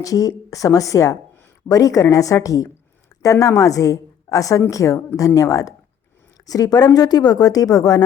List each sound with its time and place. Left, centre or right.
0.0 s speech: left